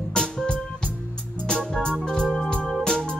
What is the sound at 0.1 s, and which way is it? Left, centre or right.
Music, centre.